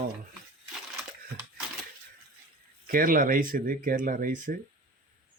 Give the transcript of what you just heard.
Kerala rice இது, Kerala rice.